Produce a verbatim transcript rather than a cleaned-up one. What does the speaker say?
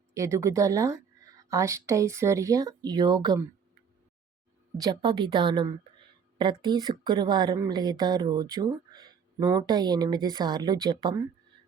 ఎదుగుదల, అష్టైశ్వర్య యోగం. జప విధానం: ప్రతి శుక్రవారం లేదా రోజు నూట ఎనిమిది సార్లు జపం.